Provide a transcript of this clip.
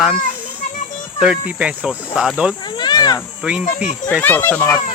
30 pesos sa adult. Ayan, 20 pesos sa mga